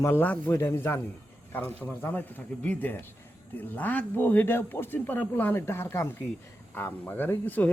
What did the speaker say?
তোমার লাগবো এটা আমি জানি, কারণ তোমার জামাই তো থাকে বিদেশ, লাগবো এটা পশ্চিম পাড়া পোলা অনেক ডাহার কাম কি আমাগারে কিছু।